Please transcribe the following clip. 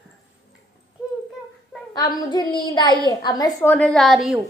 ठीक है। अब मुझे नींद आई है, अब मैं सोने जा रही हूँ।